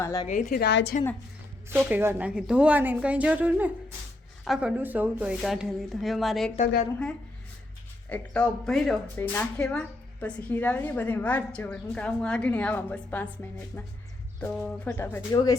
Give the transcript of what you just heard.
લાગે. એથી તો આ છે ને સોખી કરી નાખી, ધોવાની કંઈ જરૂર ને. આખો ડૂસો ઉતો એ કાઢી લીધો. હવે મારે એક તગારું હે, એક ટબ ભર્યો તો એ નાખેવા, પછી હીરાવી બધે વાટ જોવે. હું કે હું આગળ આવા બસ 5 મિનિટમાં. તો ફટાફટ યોગેશ.